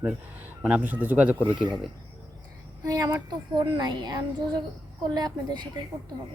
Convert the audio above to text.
মানে আপনার সাথে যোগাযোগ করবে কিভাবে? ভাই আমার তো ফোন নাই, এখন যোগাযোগ করলে আপনাদের সাথেই করতে হবে।